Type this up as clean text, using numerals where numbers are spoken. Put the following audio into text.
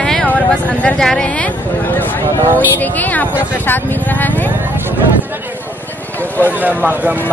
है और बस अंदर जा रहे हैं। तो ये देखिए यहाँ पूरा प्रसाद मिल रहा है।